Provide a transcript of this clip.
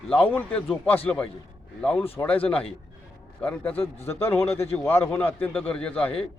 लावून ते जोपासलं पाहिजे, लावून सोडायचं नाही, कारण त्याचं जतन होणं, त्याची वाढ होणं अत्यंत गरजेचं आहे.